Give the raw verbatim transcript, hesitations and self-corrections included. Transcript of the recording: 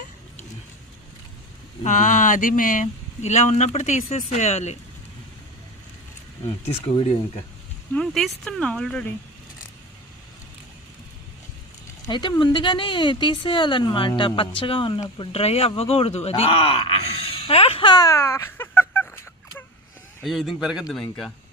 ఆ, అది మే ఇలా ఉన్నప్పుడు తీసేసేయాలి. ఉమ్, తీసుకో వీడియో ఇంకా. ఉమ్, తీస్తున్నా ఆల్రెడీ. అయితే ముందుగానే తీసేయాలన్నమాట, పచ్చగా ఉన్నప్పుడు డ్రై అవ్వకూడదు అది. ఆహా! అయ్యో, ఇది ఇంక పెరగద్దు ఇంకా.